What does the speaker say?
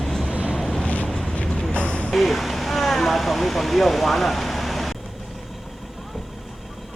ที่ มาตรงนี้คนเดียวหวานอ่ะ.